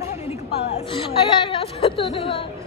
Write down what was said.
Udah di kepala semua. Ayo, ayo, satu, dua.